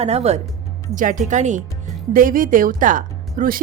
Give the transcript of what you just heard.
स्थानावर ज्या ठिकाणी देवी देवता, ऋषी.